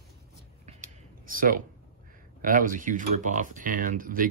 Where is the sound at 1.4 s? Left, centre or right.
Right.